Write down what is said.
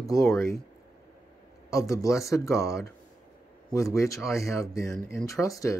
Glory of the blessed God with which I have been entrusted.